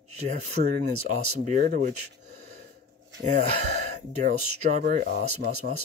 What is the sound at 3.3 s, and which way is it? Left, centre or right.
Speech, right.